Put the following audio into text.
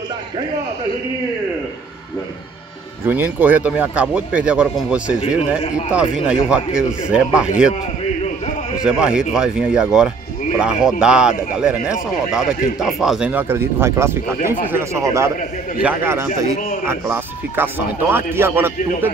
Da canhota, Juninho. Juninho Corrêa também acabou de perder agora, como vocês viram, né? E tá vindo aí o vaqueiro Zé Barreto. O Zé Barreto vai vir aí agora pra rodada. Galera, nessa rodada, quem tá fazendo, eu acredito, vai classificar. Quem fizer nessa rodada já garante aí a classificação. Então aqui agora tudo é